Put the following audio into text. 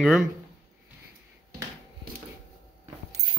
Room.